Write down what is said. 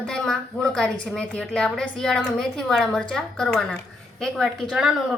બધામાં ગુણકારી છે મેથી, એટલે આપણે શિયાળામાં મેથીવાળા મરચાં કરવાના. એક વાટકી ચણાનો લોટ.